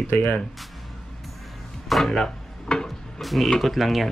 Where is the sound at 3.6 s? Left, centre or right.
Centre.